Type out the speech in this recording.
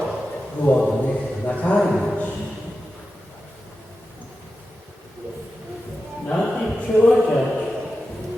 Głodnych nakarmić. Nasyć, przyodziać.